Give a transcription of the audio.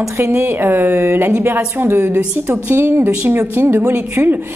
Entraîner la libération de cytokines, de chimiokines, de molécules.